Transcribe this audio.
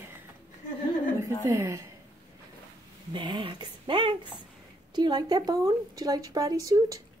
Look at that. Max, Max, do you like that bone? Do you like your bodysuit?